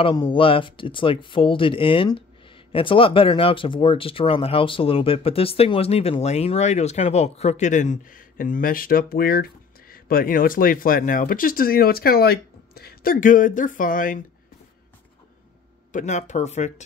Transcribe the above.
Bottom left, it's like folded in. And it's a lot better now because I've wore it just around the house a little bit. But this thing wasn't even laying right. It was kind of all crooked and meshed up weird. But, you know, it's laid flat now. But just, you know, it's kind of like, they're good, they're fine, but not perfect.